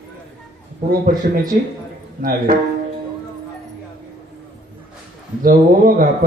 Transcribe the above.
पूर्व पश्चिमेची नावे. जवो.